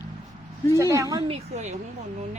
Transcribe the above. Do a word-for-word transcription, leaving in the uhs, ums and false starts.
แสดงว่ามีเครืออยู่ข้างบนนู้น